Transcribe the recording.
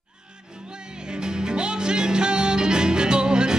I like the way he walks and talks, pretty boy.